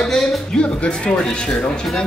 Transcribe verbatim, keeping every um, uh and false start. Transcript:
David? You have a good story to share, don't you, David?